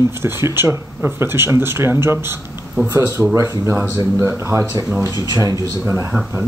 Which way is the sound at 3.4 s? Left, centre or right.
Right.